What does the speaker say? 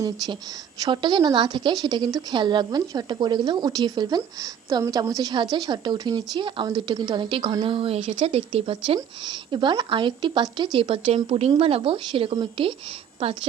নিচ্ছি। সরটা যেন না থাকে সেটা কিন্তু খেয়াল রাখবেন, সরটা পড়ে গেলেও উঠিয়ে ফেলবেন। তো আমি চামচের সাহায্যে সরটা উঠিয়ে নিচ্ছি। আমার দুধটা কিন্তু অনেকটাই ঘন হয়ে এসেছে, দেখতেই পাচ্ছেন। এবার আরেকটি পাত্রে, যে পাত্রে আমি পুডিং বানাবো সেরকম একটি পাত্রে।